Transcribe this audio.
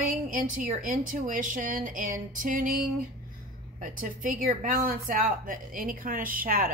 Going into your intuition and tuning to balance out any kind of shadow.